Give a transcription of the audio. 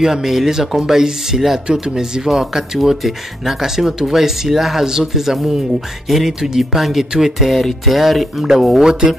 Ameeleza kwamba hizi silaha tu tumezivaa wakati wote, na akasema tuvae silaha zote za Mungu, yani tujipange, tuwe tayari tayari muda wowote.